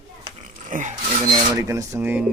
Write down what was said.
এখানে আমেরিকানের সঙ্গে।